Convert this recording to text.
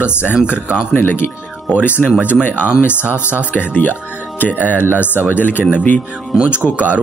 सहम कर कांपने लगी और इसने मजमा आम में साफ साफ कह दिया कि ए अल्लाह अज़्ज़ा वजल के नबी, मुझको।